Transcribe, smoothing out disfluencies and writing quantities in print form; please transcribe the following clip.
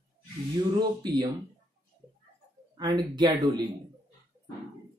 Europium and gadolinium.